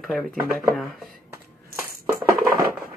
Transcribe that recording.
Put everything back now.